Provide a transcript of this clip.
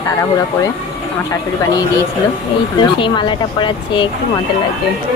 তাড়াহুড়া করে আমার শাশুড়ি বানিয়ে দিয়েছিল। এই তো সেই মালাটা পরাচ্ছে, একটু মজা লাগছে।